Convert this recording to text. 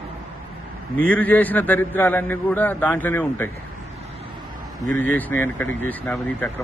మీరు చేసిన దరిద్రాలన్నీ కూడా దాంట్లోనే ఉంటాయి. మీరు చేసిన వెనకటికి చేసిన అవినీతి అక్రమ.